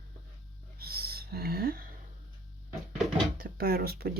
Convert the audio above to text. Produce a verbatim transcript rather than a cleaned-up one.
Все. Тепер розподіляємо.